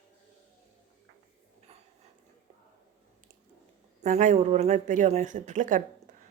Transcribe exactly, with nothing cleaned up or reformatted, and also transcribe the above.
வெங்காயம் ஒரு ஒரு வெங்காயம் பெரிய வெங்காயம் சேர்த்துக்கல கட்.